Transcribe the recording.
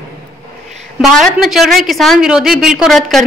भारत में चल रहे किसान विरोधी बिल को रद्द करने।